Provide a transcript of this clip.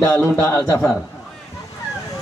Lunda Al Jafar.